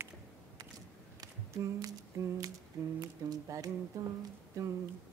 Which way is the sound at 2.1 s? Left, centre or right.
Right.